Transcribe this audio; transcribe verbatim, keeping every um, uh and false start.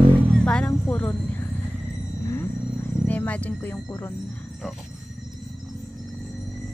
Parang kuron. Hmm? Na-imagine ko yung kuron. Oo.